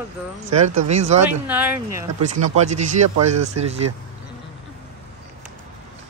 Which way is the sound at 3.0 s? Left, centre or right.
Right.